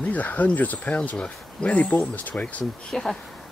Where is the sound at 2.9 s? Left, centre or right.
Centre.